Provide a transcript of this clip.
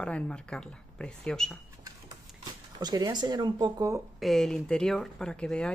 Para enmarcarla. Preciosa. Os quería enseñar un poco el interior para que veáis.